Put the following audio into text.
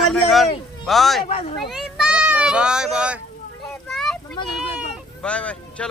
अपने घर। Bye bye bye bye bye, चलो।